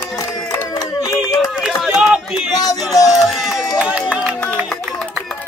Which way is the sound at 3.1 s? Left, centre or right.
Centre.